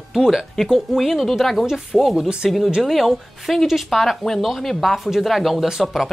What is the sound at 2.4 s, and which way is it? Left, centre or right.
A woman's voice, centre.